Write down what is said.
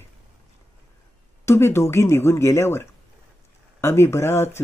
तुम्ही दोघी निघून गेल्यावर आम्ही बराच.